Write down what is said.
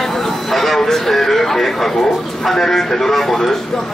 다가오는 새해를 계획하고 한 해를 되돌아보는.